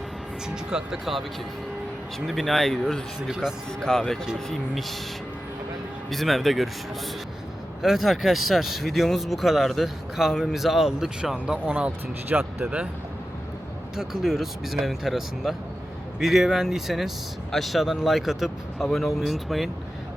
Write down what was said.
Üçüncü katta kahve keyfi. Şimdi binaya gidiyoruz. Üçüncü kat kahve keyfiymiş. Bizim evde görüşürüz. Evet arkadaşlar, videomuz bu kadardı. Kahvemizi aldık, şu anda 16. caddede takılıyoruz bizim evin terasında. Videoyu beğendiyseniz aşağıdan like atıp abone olmayı unutmayın.